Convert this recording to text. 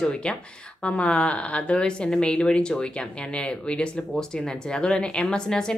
ചോദിക്കാം. അപ്പം അതർവൈസ് എന്റെ മെയിൽ വഴിയും ചോദിക്കാം, ഞാൻ വീഡിയോസിൽ പോസ്റ്റ് ചെയ്യുന്നതനുസരിച്ച്. അതുപോലെ തന്നെ MS nursing.